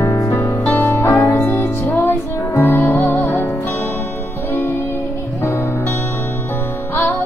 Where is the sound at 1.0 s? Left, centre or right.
Left.